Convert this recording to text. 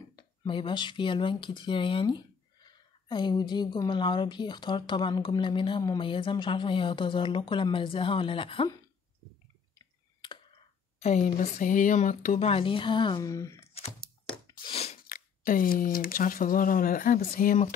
ما يبقاش فيه ألوان كتيرة يعني. ودي جمل عربي، اختارت طبعا جملة منها مميزة، مش عارفة هي هتظهر لكم لما الزقها ولا لأ. بس هي مكتوب عليها، مش عارفة ظاهرة ولا لأ، بس هي مكتوب.